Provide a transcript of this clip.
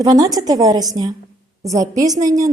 12 вересня. Запізнення.